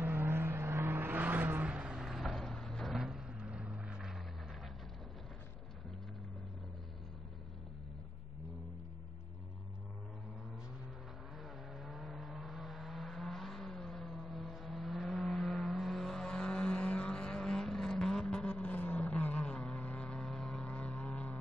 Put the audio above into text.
(no speech)